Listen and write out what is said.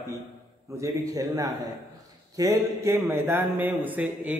मुझे भी खेलना है। खेल के मैदान में उसे एक।